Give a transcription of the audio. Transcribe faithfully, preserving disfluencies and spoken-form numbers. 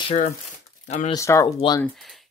Sure, I'm gonna start one.